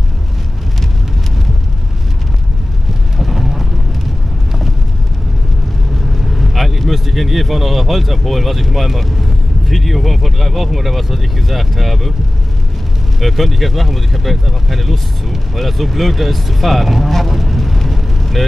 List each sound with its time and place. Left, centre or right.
3.2 s a sound: centre
6.1 s speech: centre
13.2 s speech: centre
17.3 s vehicle: centre